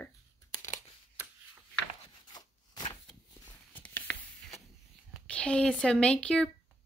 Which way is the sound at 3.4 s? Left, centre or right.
Left.